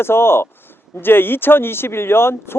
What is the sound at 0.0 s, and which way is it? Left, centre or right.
Speech, left.